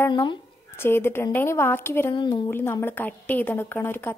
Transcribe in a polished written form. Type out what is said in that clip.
എണ്ണം ചെയ്തിട്ടുണ്ട്. ഇനി ബാക്കി വരുന്ന നൂല് നമ്മൾ കട്ട് ചെയ്തെടുക്കണം. ഒരു